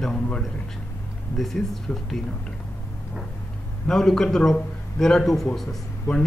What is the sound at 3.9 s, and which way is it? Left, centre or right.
A man's voice, centre.